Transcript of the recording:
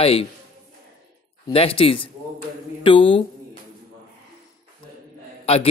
5. Next is 2.